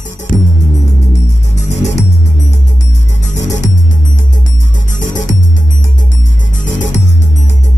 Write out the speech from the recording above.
(no speech)